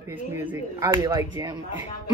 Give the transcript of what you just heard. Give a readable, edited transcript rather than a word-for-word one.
His music. I be like Jim.